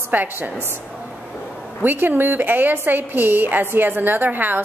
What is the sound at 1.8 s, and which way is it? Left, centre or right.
A woman's voice, right.